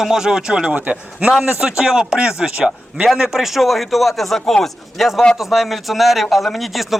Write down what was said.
Може очолювати. Нам не суттєво прізвища. Я не прийшов агітувати за когось. Я багато знаю міліціонерів, але мені дійсно.